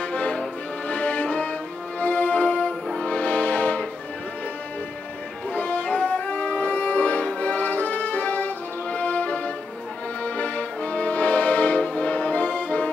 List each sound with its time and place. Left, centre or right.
0.0 s accordion: left
2.0 s music: left
5.5 s music: left